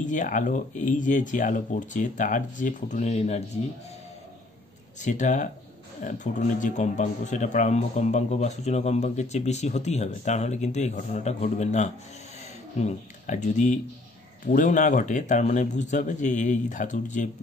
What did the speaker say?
যে আলো, এই যে আলো পড়ছে তার যে ফোটনের এনার্জি, সেটা ফোটনের যে কম্পাঙ্ক সেটা প্রারম্ভ কম্পাঙ্ক বা সূচনা কম্পাঙ্কের চেয়ে বেশি হতেই হবে, তা নাহলে কিন্তু এই ঘটনাটা ঘটবে না। আর যদি পড়েও না ঘটে তার মানে বুঝতে হবে যে এই ধাতুর যে